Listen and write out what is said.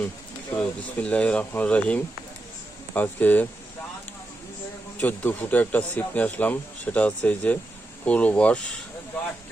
বিসমিল্লাহির রহমানির রহিম। আজকে 14 ফুটে একটা সিট নিয়ে আসলাম, সেটা হচ্ছে এই যে পোলো বাস।